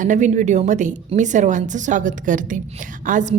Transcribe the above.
नवीन व्हिडिओमध्ये मी सर्वांचं स्वागत करते. आज.